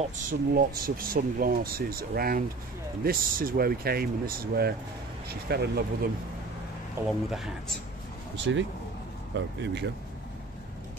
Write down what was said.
Lots and lots of sunglasses around, and this is where we came, and this is where she fell in love with them, along with a hat. You see me? Oh, here we go.